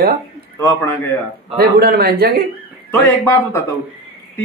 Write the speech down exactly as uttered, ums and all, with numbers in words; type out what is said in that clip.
तो अपना गया। फिर बूढ़ा ने मान जाएंगे। तो एक बात बताता हूँ।